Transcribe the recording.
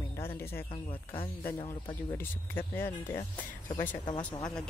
Minta nanti saya akan buatkan. Dan jangan lupa juga di subscribe ya nanti ya, supaya saya tambah semangat lagi.